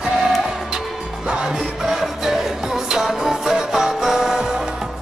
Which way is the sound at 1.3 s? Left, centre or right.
Centre.